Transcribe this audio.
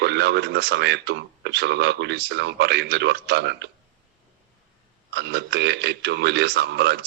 കൊല്ലാൻ വരുന്ന സമയത്തും നബി സല്ലല്ലാഹു അലൈഹി വസല്ലം പറയുന്ന ഒരു വർത്താനുണ്ട്. അന്നത്തെ ഏറ്റവും വലിയ സാമ്രാജ്യം.